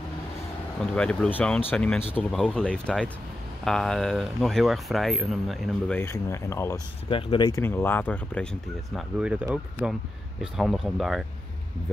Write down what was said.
Want bij de Blue Zones zijn die mensen tot op hoge leeftijd nog heel erg vrij in hun bewegingen en alles. Ze krijgen de rekening later gepresenteerd. Nou, wil je dat ook? Dan is het handig om daar